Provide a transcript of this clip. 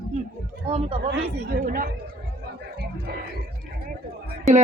โฮมก็บ่มีสิอยู่เนาะ